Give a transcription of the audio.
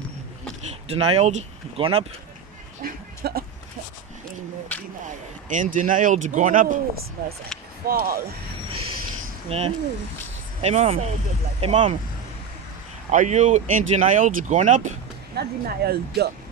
Denial grown up? In denial. In denial grown up? Ooh, smells like fall. Yeah. Ooh, Hey, Mom. So good like Hey, Mom. Are you in denial grown up? Not denial, duh.